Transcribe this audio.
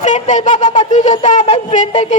ফ্রেন্ডদের বাবা মা দুজন তো আমার ফ্রেন্ডদেরকে।